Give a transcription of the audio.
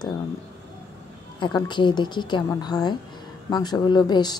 তো এখন খেয়ে দেখি কেমন হয়। মাংসগুলো বেশ